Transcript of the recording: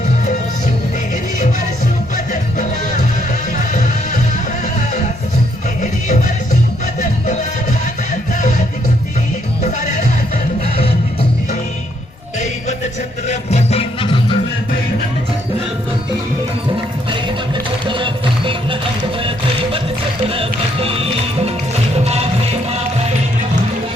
शिवनेरीवर शुभ जन्मला, शिवनेरीवर शुभ जन्मला, राजांचा अधिपती, साऱ्या राजांचा अधिपती. दैवत छत्रपती आमचं, दैवत छत्रपती, दैवत छत्रपती आमचं, दैवत छत्रपती.